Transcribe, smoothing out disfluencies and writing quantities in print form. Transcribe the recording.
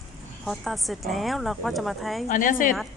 พอตัดเสร็จแล้วเราก็จะมาใช้ อันเนี้ยเสร็จ งัด